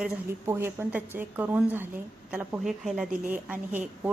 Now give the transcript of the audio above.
झाली, पोहे पण त्याचे करून झाले, त्याला पोहे खायला दिले आणि हे.